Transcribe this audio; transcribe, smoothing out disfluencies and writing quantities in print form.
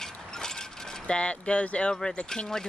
That goes over the Kingwood